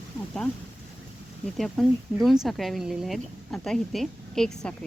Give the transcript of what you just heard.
आता इथे आपण 2 साखळ्या विणलेल्या आहेत. आता इथे एक साखळी.